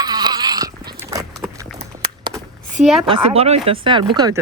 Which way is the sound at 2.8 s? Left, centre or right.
Centre.